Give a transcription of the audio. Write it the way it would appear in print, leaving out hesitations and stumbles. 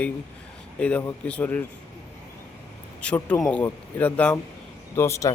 এই দেখো কিশোরের ছোট্ট মগধ, এটার দাম 10 টাকা।